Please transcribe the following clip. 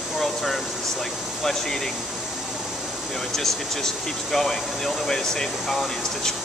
Coral terms, it's like flesh eating. You know, it just keeps going, and the only way to save the colony is to